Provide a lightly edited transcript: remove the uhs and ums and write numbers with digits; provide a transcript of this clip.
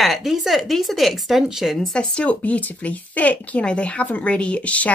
Yeah, these are the extensions. They're still beautifully thick, you know, they haven't really shed.